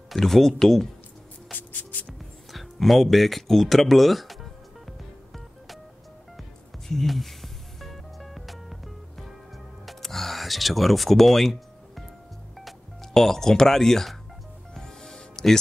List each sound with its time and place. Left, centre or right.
0.1 s speech: centre
1.5 s music: left
2.5 s speech: centre
6.9 s music: centre
12.5 s speech: centre
14.7 s music: centre